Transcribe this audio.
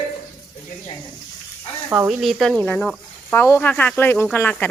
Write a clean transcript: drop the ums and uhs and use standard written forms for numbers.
เฝ้าอีหลีตัวนี้ละเนาะ เฝ้าคักๆเลยองครักษ์ก็